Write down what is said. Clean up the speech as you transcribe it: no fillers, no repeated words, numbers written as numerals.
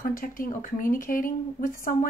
Contacting or communicating with someone.